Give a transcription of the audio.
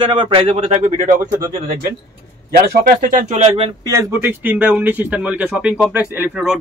Reasonable প্রাইসের মধ্যে থাকবে। ভিডিওটা অবশ্যই ধৈর্য ধরে দেখবেন। যারা শপে আসতে চান চলে আসবেন PS boutiques, 3/19 Eastern Mallika shopping complex, Elephant Road.